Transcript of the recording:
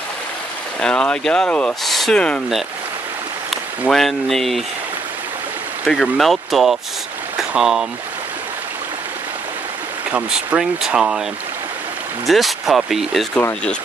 And I gotta assume that when the bigger Meltdoffs come springtime, this puppy is going to just